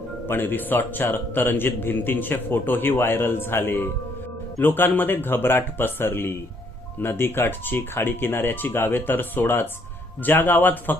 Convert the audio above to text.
पण रिसॉर्टच्या रक्तरंजित भिंतींचे फोटोही व्हायरल झाले. लोकांमध्ये घबराट पसरली. नदीकाठची, खाडी किनाऱ्याची गावे तर सोडाच, ज्या गावात फक्त